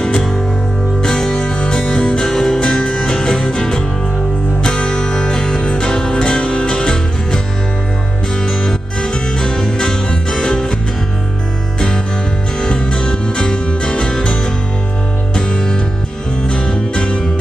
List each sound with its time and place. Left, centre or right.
1.0 s music: centre
8.5 s music: left
12.5 s music: left